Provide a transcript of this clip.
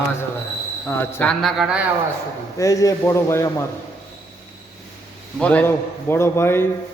আওয়াজ হবে না। আচ্ছা, কান্না কাটায় আওয়াজ শুধু। এই যে বড় ভাই আমার, বড় বড় ভাই।